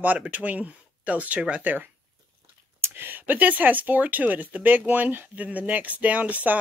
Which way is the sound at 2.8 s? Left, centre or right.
Right.